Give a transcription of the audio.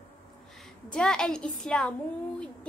Ja'al Islamu.